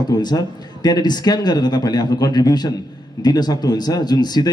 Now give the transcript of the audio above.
सक्नुहुन्छ। त्यहाँनिर स्क्यान गरेर तपाईँले आफ्नो कन्ट्रिब्युसन दिन सक्नुहुन्छ, जुन सिधै।